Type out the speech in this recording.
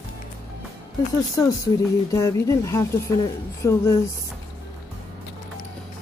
This is so sweet of you, Deb. You didn't have to fill this.